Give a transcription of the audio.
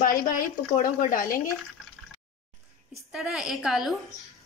बारी बारी पकौड़ों को डालेंगे। इस तरह एक आलू।